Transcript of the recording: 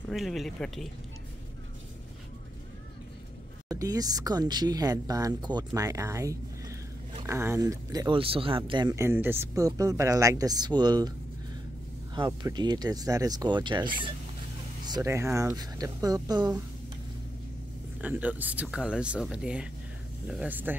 Really, really pretty. These Scunci headband caught my eye, and they also have them in this purple, but I like the swirl, how pretty it is. That is gorgeous. So they have the purple and those two colors over there. The rest of the